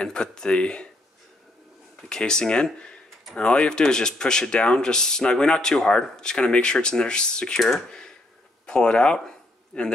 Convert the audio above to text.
And put the casing in. And all you have to do is just push it down, just snugly, not too hard. Just kind of make sure it's in there secure. Pull it out, and